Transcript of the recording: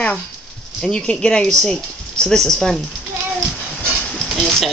Now, and you can't get out of your seat. So this is funny. Okay.